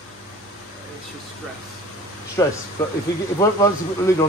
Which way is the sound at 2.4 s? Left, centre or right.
Centre.